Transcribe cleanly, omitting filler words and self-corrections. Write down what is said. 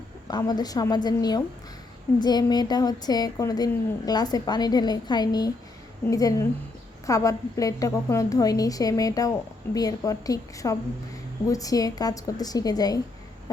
আমাদের সমাজের নিয়ম যে মেয়েটা হচ্ছে কোনো দিন গ্লাসে পানি ঢেলে খায়নি, নিজের খাবার প্লেটটা কখনো ধোয়নি, সে মেয়েটাও বিয়ের পর ঠিক সব গুছিয়ে কাজ করতে শিখে যায়।